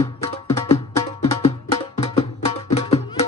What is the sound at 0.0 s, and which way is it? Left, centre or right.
Music, centre.